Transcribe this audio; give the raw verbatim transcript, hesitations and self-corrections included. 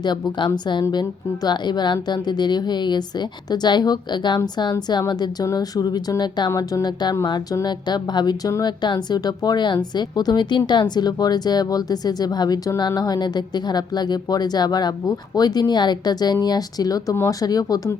আব্বু গামছা আনবেন, কিন্তু এবার আনতে আনতে দেরি হয়ে গেছে। তো যাই হোক, গামছা আনছে আমাদের জন্য, সুরভির জন্য একটা, আমার জন্য একটা, আর মার জন্য একটা, ভাবির জন্য একটা আনছে, ওটা পরে আনছে। প্রথমে তিনটা আনছিল, পরে যে বলতেছে যে ভাবির জন্য আনা হয় না, দেখতে খারাপ লাগে। পরে যে আবার আব্বু ওই দিনই আরেকটা যায় নিয়ে আসছিল। তো মশারিও প্রথম।